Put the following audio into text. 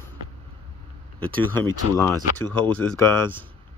The two Hemi 2 lines, the two hoses, guys.